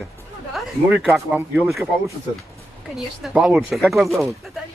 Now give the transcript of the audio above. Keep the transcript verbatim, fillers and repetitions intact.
Ну да. Ну и как вам? Елочка получше цен? Конечно. Получше. Как вас зовут? Наталья.